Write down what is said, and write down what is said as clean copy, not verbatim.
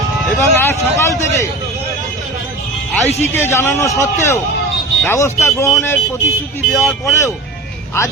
এবং আজ সকাল থেকে আইসিকে জানানো সত্ত্বেও, ব্যবস্থা গ্রহণের প্রতিশ্রুতি দেওয়ার পরেও আজ।